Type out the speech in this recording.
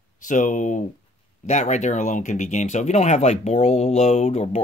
So that right there alone can be game. So if you don't have like Borreload or